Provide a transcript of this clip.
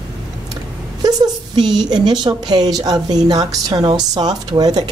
This is the initial page of the Noxturnal software that